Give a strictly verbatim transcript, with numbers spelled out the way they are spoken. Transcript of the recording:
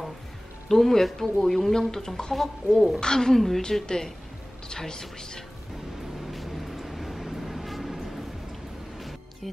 너무 예쁘고 용량도 좀 커갖고 화분 물 줄 때 잘 쓰고 있어요.